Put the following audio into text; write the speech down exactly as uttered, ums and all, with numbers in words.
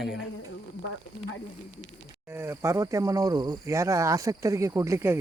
ಪಾರ್ವತಿ ಅಮ್ಮನವರು ಯಾರ ಆಸಕ್ತರಿಗೆ ಕೊಡಲಿಕ್ಕಾಗಿ.